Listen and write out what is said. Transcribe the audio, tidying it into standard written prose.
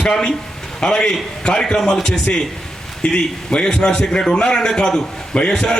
కానీ అలాగే కార్యక్రమాలు చేసే ఇది వైఎస్ రాజశేఖర రెడ్డి ఉన్నారంటే కాదు, వైఎస్ఆర్.